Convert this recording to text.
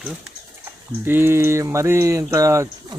ఈ మరీ ఇంత.